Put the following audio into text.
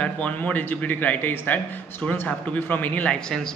That one more eligibility criteria is that students have to be from any life science.